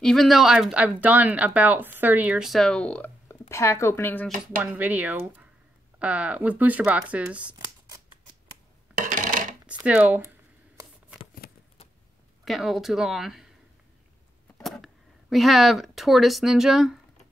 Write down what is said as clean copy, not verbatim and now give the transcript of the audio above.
Even though I've done about 30 or so pack openings in just one video with booster boxes, still getting a little too long. We have Tortoise Ninja.